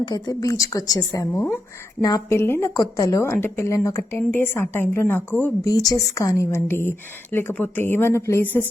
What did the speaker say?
అయితే బీచ్కి వచ్చేసాము. నా పెళ్ళైన కొత్తలో, అంటే పెళ్ళైన ఒక 10 డేస్ ఆ టైంలో నాకు బీచెస్ కానివ్వండి, లేకపోతే ఏమైనా ప్లేసెస్.